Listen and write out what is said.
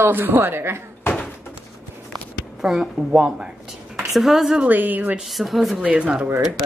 Water from Walmart. Supposedly, which supposedly is not a word, but.